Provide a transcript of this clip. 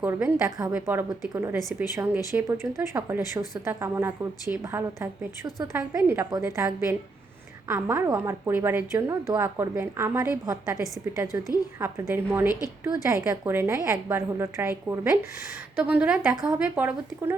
করবেন। দেখা হবে পরবর্তী কোনো রেসিপির সঙ্গে। সেই পর্যন্ত সকলের সুস্থতা কামনা করছি। ভালো থাকবেন, সুস্থ থাকবেন, নিরাপদে থাকবেন। আমার ও আমার পরিবারের জন্য দোয়া করবেন। আমার এই ভর্তা রেসিপিটা যদি আপনাদের মনে একটু জায়গা করে নেয়, একবার হলো ট্রাই করবেন। তো বন্ধুরা, দেখা হবে পরবর্তী কোনো।